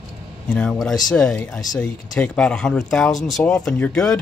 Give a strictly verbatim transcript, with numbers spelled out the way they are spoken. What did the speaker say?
You know what I say? I say you can take about a hundred thousandths off and you're good.